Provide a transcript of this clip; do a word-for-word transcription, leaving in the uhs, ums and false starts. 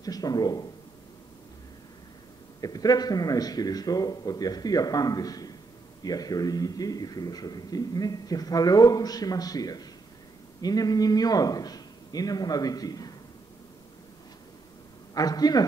Και στον λόγο. Επιτρέψτε μου να ισχυριστώ ότι αυτή η απάντηση, η αρχαιοελληνική, η φιλοσοφική, είναι κεφαλαιώδους σημασίας. Είναι μνημειώδης, είναι μοναδική. Αρκεί να